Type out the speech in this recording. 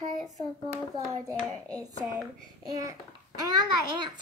Types of balls are there? It said. And the ants.